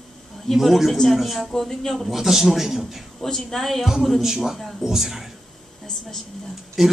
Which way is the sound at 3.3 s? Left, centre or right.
Centre.